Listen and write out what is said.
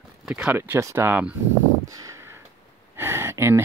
To cut it just in